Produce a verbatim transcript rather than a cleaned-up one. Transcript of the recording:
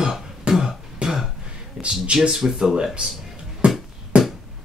P, P, P. It's just with the lips.